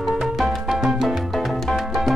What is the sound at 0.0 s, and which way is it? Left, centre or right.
Music, centre.